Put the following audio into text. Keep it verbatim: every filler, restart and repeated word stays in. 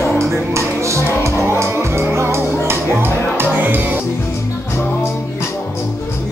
On and on and on, won't be.